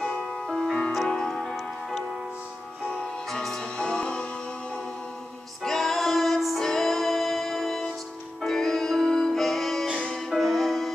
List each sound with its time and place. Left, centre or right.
0.3 s music: centre
3.3 s music: centre
5.6 s music: centre
9.9 s music: centre
10.3 s music: centre